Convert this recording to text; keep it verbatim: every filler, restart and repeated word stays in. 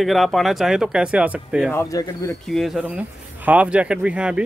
अगर आप आना चाहें तो कैसे आ सकते हैं? हाफ जैकेट भी रखी हुई है सर हमने, हाफ जैकेट भी है अभी।